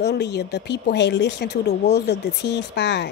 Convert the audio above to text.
Earlier, the people had listened to the words of the 10 spies.